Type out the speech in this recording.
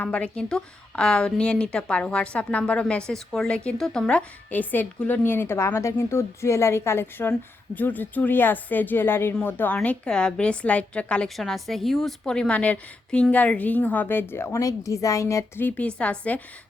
নাম্বারে কিন্তু নিয়ে নিতে পারো। হোয়াটসঅ্যাপ নাম্বারও মেসেজ করলে কিন্তু তোমরা এই সেটগুলো নিয়ে নিতে পারো। আমাদের কিন্তু জুয়েলারি কালেকশন, চুড়ি আছে, জুয়েলারির মধ্যে অনেক ব্রেসলাইট কালেকশন আছে, হিউজ পরিমাণের ফিঙ্গার রিং হবে, অনেক ডিজাইনের থ্রি পিস আছে।